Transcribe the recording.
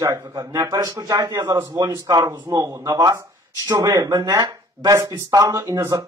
Ви кажете, не перешкоджайте, я зараз дзвоню скаргу знову на вас, що ви мене безпідставно і незаконно.